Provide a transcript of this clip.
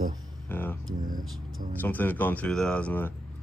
Yeah. Yeah, it's tiny. Something's gone through there, hasn't there?